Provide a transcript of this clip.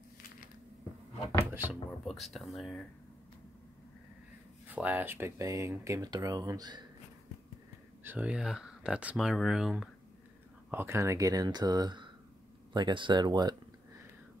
There's some more books down there. Flash, Big Bang, Game of Thrones. So yeah, that's my room. I'll kind of get into, like I said, what